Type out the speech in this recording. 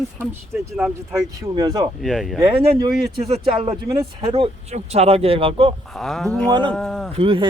30cm 남짓하게 키우면서 예, 예. 매년 요 위치에서 잘라주면 새로 쭉 자라게 해갖고 무궁화는 그 해.